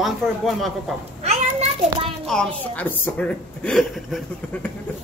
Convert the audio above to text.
One for a boy, one for papa. I am not a boy. Oh, I'm sorry.